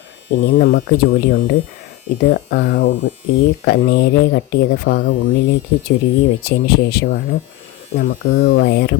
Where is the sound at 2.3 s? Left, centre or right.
Left.